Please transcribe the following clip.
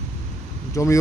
Yo mido.